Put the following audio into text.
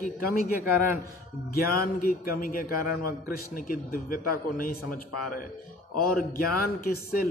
की कमी के कारण, ज्ञान की कमी के कारण वह कृष्ण की दिव्यता को नहीं समझ पा रहे। और ज्ञान किससे?